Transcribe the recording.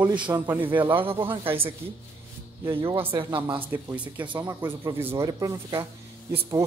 Lixando para nivelar, eu já vou arrancar isso aqui. E aí eu acerto na massa depois. Isso aqui é só uma coisa provisória para não ficar exposto.